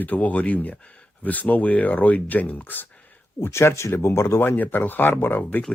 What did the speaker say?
Світового рівня, висновує Рой Дженнінгс. У Черчилля бомбардування Перл-Харбора викликало